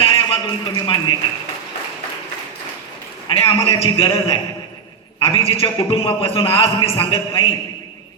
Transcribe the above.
टाळ्या वाजवून तुम्ही मान्य करा. आणि आम्हाला याची गरज आहे. अभिजीतच्या कुटुंबापासून आज मी सांगत नाही.